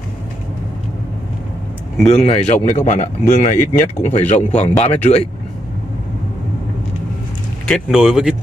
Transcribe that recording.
Mương này rộng đấy các bạn ạ. Mương này ít nhất cũng phải rộng khoảng 3,5 mét. Kết nối với cái